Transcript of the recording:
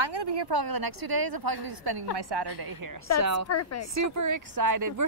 I'm going to be here probably the next 2 days. I'm probably going to be spending my Saturday here. That's perfect. Super excited. We're